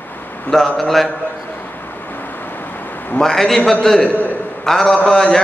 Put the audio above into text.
എന്താ തങ്ങളെ മഅരിഫത്ത്? അറഫ.